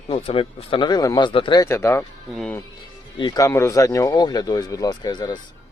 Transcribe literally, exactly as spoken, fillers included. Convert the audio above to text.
Ну, це ми встановили Mazda три, да? М, І камеру заднього огляду, ось, будь ласка, я зараз.